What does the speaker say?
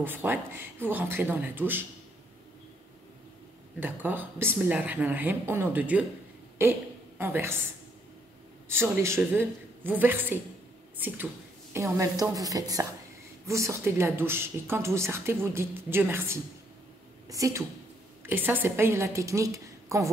Froide, vous rentrez dans la douche. D'accord? بسم الله الرحمن الرحيم, au nom de Dieu, et on verse. Sur les cheveux, vous versez, c'est tout. Et en même temps, vous faites ça. Vous sortez de la douche et quand vous sortez, vous dites Dieu merci. C'est tout. Et ça, c'est pas la technique qu'on voit.